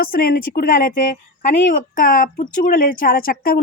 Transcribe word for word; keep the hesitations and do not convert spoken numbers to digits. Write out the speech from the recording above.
వస్తున్నాయండి చిక్కుడుకాయలు అయితే, కానీ ఒక్క పుచ్చు కూడా లేదు, చాలా చక్కగా.